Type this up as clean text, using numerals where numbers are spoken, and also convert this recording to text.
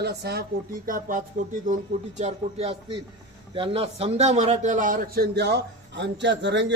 6 कोटी का 5 कोटी, 2 कोटी, 4 कोटी असतील, त्यांना समजा मराठ्याला आरक्षण द्यावं. आमच्या जरांगे.